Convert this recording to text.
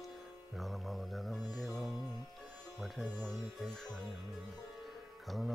Jalamaladaram Devam Bhaje Kalana.